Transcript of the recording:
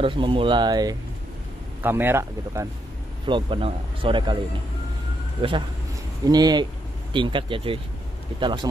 Harus memulai kamera gitu kan, vlog pada sore kali ini. Usah, ini tingkat ya cuy. Kita langsung.